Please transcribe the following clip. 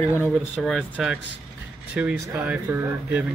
We went over the Seirais attacks. 2 Sky for giving